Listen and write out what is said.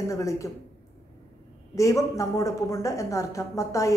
എന്ന് വിളിക്കും. ദൈവം നമ്മോടൊപ്പമുണ്ട് എന്നർത്ഥം. മത്തായി.